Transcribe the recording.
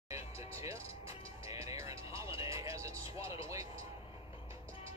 The tip, and Aaron Holiday has it swatted away.